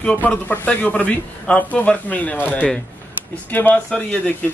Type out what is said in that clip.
के ऊपर, दुपट्टे के ऊपर भी आपको वर्क मिलने वाला है। इसके बाद सर ये देखिए।